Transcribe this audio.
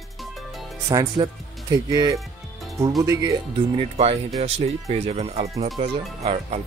Science lab থেকে পূর্ব দিকে 2 minute পায়ে হেঁটে আসলেই পেয়ে যাবেন আলপনা প্লাজা। আর।